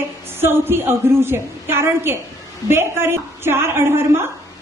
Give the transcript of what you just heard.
સૌથી અઘરું છે, કારણ કે 2 કરી 4 18માં.